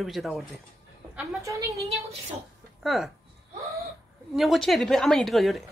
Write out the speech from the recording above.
བི་ཅི་ད་འོར་དེ། ཨ་མ་ཅོ་ནི་ངའི་སྔས་མགོ་ཁྱེར་སོང་། སྔས་མགོ་ཆེ་དེ་ཕའི་ཨ་མ་ཡིན་འགྲིག་ག་ཡོད་རེད།